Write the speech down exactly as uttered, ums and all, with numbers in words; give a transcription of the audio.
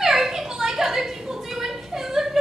Marry people like other people do and, and live.